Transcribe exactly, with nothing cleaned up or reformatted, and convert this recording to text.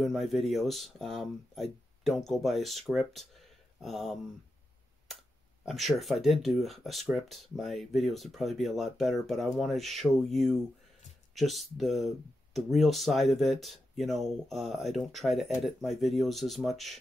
In my videos. Um, I don't go by a script. Um, I'm sure if I did do a script, my videos would probably be a lot better, but I want to show you just the, the real side of it. You know, uh, I don't try to edit my videos as much.